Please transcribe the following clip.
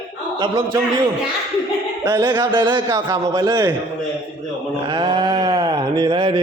รับลมชมวิว ได้เลยครับได้เลยก้าวข้ามออกไปเลย นี่เลย